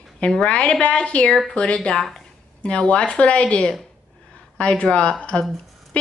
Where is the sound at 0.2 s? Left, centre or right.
Centre.